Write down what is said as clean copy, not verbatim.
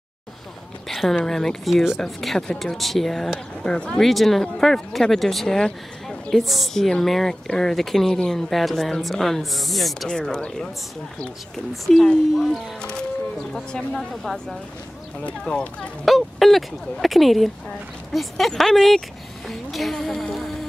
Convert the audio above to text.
Panoramic view of Cappadocia, or region, part of Cappadocia. It's the American or the Canadian Badlands on steroids. As you can see. To ciemna to bazalt. Oh, and look, a Canadian. Hi, Monique.